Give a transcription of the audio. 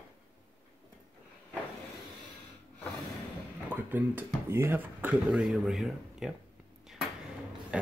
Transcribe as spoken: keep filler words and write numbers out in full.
Equipment. You have cutlery over here. Yep.